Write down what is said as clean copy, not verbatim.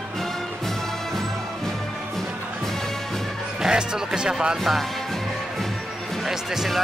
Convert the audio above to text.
Esto es lo que hacía falta. Este es el